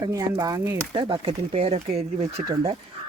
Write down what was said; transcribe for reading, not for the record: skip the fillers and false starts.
ഞാൻ വാങ്ങിയിട്ട് ബക്കറ്റിൽ പേരൊക്കെ എഴുതി വെച്ചിട്ടുണ്ട്.